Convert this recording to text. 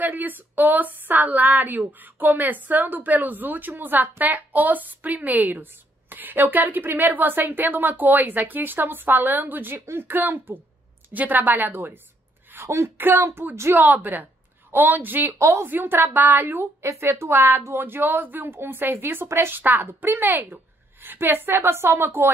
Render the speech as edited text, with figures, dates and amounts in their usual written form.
Paga-lhes o salário, começando pelos últimos até os primeiros. Eu quero que primeiro você entenda uma coisa, aqui estamos falando de um campo de trabalhadores, um campo de obra, onde houve um trabalho efetuado, onde houve um serviço prestado. Primeiro, perceba só uma coisa.